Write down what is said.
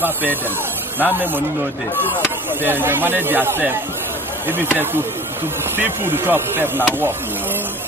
Pay them. Now make money no dey. They manage their self. Even sef to see food chop sef na work.